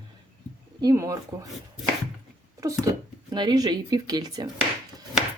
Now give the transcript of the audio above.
І моркву. Просто наріжу її півкільцями.